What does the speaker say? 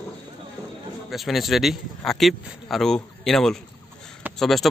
Batsman is ready, Akib আৰু Inamul. So best.